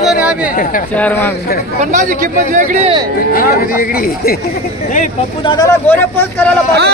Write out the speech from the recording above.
आम्ही. चार माग. पण माझी किंमत वेगळी आहे. वेगळी. नाही, पप्पू दादाला गोरे पोस्ट करायला.